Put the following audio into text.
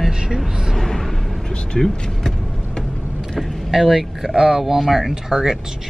Shoes. Just two? I like Walmart and Target's.